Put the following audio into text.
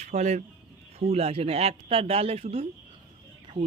ফলের ফুল আসে না, একটা ডালে শুধু ফুল।